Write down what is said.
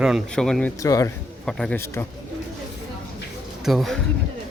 সোমেন মিত্র আর ফাটাকেষ্ট। তো।